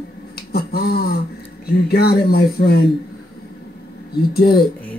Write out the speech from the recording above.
You got it, my friend. You did it.